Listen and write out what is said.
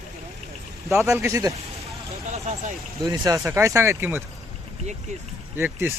दाताला कशी तर? दोन्ही सहा सहा. काय सांगायत किंमत? 31. 31.